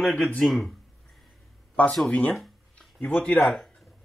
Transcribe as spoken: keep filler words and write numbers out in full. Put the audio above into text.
Nuggetzinho para a Silvinha e vou tirar.